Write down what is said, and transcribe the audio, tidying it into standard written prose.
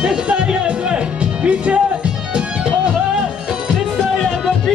This side as well. पीछे, ओहो, this side as well.